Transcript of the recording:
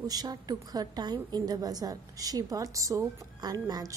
Usha took her time in the bazaar. She bought soap and matches.